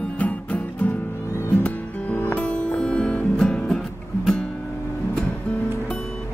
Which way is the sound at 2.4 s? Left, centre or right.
Centre.